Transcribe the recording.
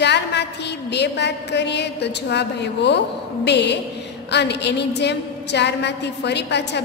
4માંથી 2 બાદ કરીએ તો જવાબ આવ્યો 2, અને એની જેમ 4માંથી ફરી પાછા